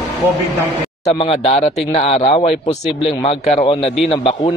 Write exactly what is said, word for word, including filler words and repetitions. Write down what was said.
COVID nineteen. Sa mga darating na araw ay posibleng magkaroon na din ng bakuna.